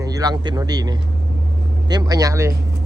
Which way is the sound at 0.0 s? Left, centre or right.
Centre.